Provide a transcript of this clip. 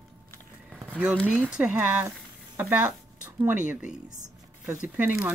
You'll need to have about 20 of these, because depending on